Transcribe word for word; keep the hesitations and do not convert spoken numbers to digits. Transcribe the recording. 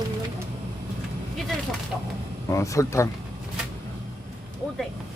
이게 제일 적다. 어, 설탕. 오 대.